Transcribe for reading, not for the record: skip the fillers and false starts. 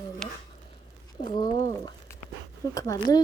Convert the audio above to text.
이거 이렇게 만들.